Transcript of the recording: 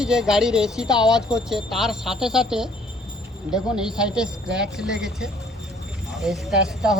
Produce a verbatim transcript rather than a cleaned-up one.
যে গাড়ির এসিটা আওয়াজ করছে, তার সাথে সাথে দেখুন এই সাইডে স্ক্র্যাচ লেগেছে। এই স্ক্র্যাচটা।